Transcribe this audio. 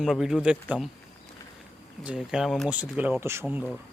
আমরা ভিডিও দেখতাম যে গ্রামের মসজিদগুলো কত সুন্দর।